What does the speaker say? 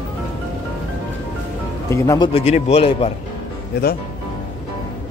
Tinggi rambut begini boleh, Par. Ya toh?